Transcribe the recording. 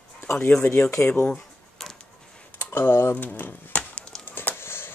Audio video cable.